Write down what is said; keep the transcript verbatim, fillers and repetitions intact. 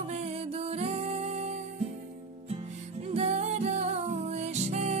দূরে দাঁড়াও এসে।